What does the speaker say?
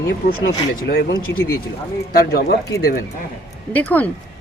নিয়ে প্রশ্ন তুলেছিল এবং চিঠি দিয়েছিল, তার জবাব কি দেবেন? দেখুন,